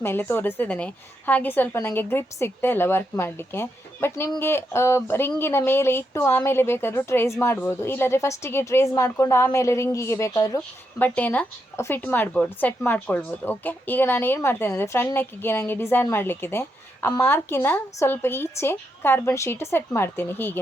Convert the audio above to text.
ಮೇಲೆ ತೋರಿಸ್ತಿದ್ದೇನೆ. ಹಾಗೆ ಸ್ವಲ್ಪ ನನಗೆ ಗ್ರಿಪ್ ಸಿಗ್ತಾ ಇಲ್ಲ ವರ್ಕ್ ಮಾಡಲಿಕ್ಕೆ. ಬಟ್ ನಿಮಗೆ ರಿಂಗಿನ ಮೇಲೆ ಇಟ್ಟು ಆಮೇಲೆ ಬೇಕಾದರೂ ಟ್ರೇಸ್ ಮಾಡ್ಬೋದು, ಇಲ್ಲಾಂದರೆ ಫಸ್ಟಿಗೆ ಟ್ರೇಸ್ ಮಾಡಿಕೊಂಡು ಆಮೇಲೆ ರಿಂಗಿಗೆ ಬೇಕಾದರೂ ಬಟ್ಟೆನ ಫಿಟ್ ಮಾಡ್ಬೋದು, ಸೆಟ್ ಮಾಡ್ಕೊಳ್ಬೋದು. ಓಕೆ, ಈಗ ನಾನು ಏನು ಮಾಡ್ತೇನೆ ಅಂದರೆ ಫ್ರಂಟ್ ನೆಕ್ಕಿಗೆ ನನಗೆ ಡಿಸೈನ್ ಮಾಡಲಿಕ್ಕಿದೆ. ಆ ಮಾರ್ಕಿನ ಸ್ವಲ್ಪ ಈಚೆ carbon sheet set ಮಾಡ್ತೇನೆ ಹೀಗೆ.